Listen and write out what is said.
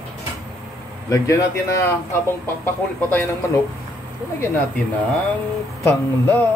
Lagyan natin na habang papakulo pa tayo ng manok, lagyan natin ng tanglad.